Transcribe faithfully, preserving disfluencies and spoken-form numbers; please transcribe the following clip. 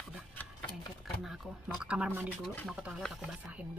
Udah lengket karena aku mau ke kamar mandi dulu, mau ke toilet, aku basahin.